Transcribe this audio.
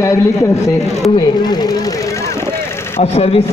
अगली तरफ से हुए अब सर्विस।